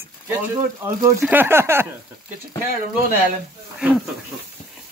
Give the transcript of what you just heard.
All good, all good. Get your car and run, Alan.